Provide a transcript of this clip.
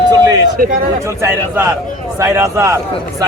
40, 39, 4000, 4000।